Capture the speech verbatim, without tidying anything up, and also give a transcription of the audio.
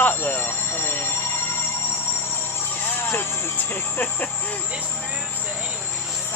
Not though. I mean, Yeah. This proves that anyone can do this.